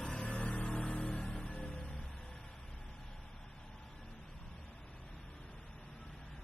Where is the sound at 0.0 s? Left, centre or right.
Left.